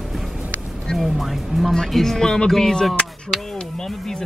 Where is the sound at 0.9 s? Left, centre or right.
Centre.